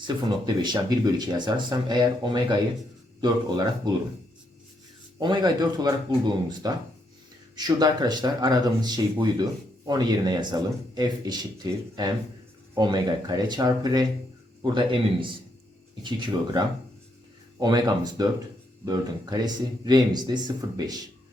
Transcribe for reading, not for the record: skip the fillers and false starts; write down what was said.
0.5 yani 1 bölü 2 yazarsam eğer omega'yı 4 olarak bulurum. Omega'yı 4 olarak bulduğumuzda şurada arkadaşlar aradığımız şey buydu. Onu yerine yazalım. F eşittir M omega kare çarpı R. Burada M'imiz 2 kilogram. Omega'mız 4. 4'ün karesi. R'miz de 0.5.